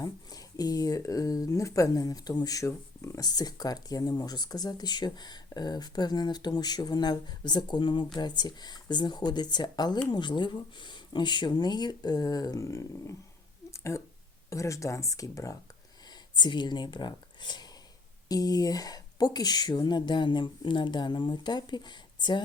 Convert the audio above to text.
І не впевнена в тому, що з цих карт я не можу сказати, що впевнена в тому, що вона в законному браці знаходиться, але можливо, що в неї гражданський брак, цивільний брак. І поки що на даному етапі ця